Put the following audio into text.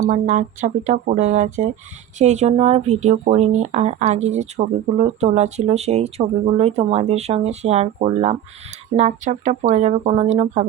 আমার নাক ছাপিটা পড়ে গেছে, সেই জন্য আর ভিডিও করিনি। আর আগে যে ছবিগুলো তোলা ছিল সেই ছবিগুলোই তোমাদের সঙ্গে শেয়ার করলাম। নাকছাপটা পড়ে যাবে কোনোদিনও ভাবি।